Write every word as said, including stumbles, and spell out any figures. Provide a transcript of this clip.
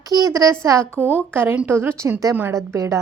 ಅಕ್ಕಿ ಇದ್ದರೆ ಸಾಕು, ಕರೆಂಟ್ ಹೋದರೂ ಚಿಂತೆ ಮಾಡೋದು ಬೇಡ.